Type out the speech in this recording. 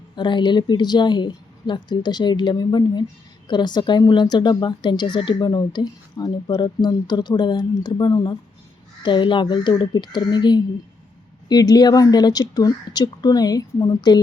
राहिलेलं पीठ जे आहे लागतील तशा इडल्या मी बनवेन, कारण सकाळी मुलांचा डबा त्यांच्यासाठी बनवते आणि परत नंतर थोड्या वेळानंतर बनवणार, त्यावेळी लागेल तेवढं पीठ तर मी घेईन. इडली या भांड्याला चिकटू नये म्हणून तेल.